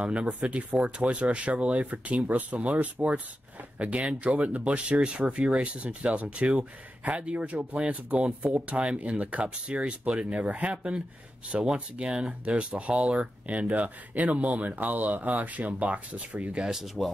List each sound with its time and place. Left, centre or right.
0.0 s speech: right
16.5 s speech: centre
16.8 s speech: centre